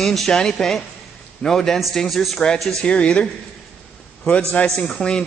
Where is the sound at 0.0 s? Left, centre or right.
Centre.